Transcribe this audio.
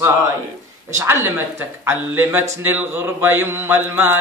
المصايب. إيش علمتك؟ علمتني الغربة يما المال.